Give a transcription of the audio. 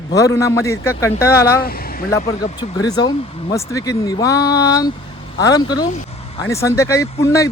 भर उन्हामध्ये इतका कंटाळा आला, म्हटलं आपण गपचूप घरी जाऊन मस्तपैकी निवांत आराम करू आणि संध्याकाळी पुन्हा एकदा.